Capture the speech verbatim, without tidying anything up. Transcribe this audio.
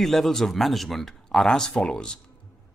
Levels of management are as follows.